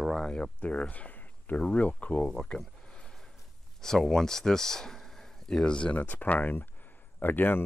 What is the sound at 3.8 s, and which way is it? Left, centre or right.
Speech, centre.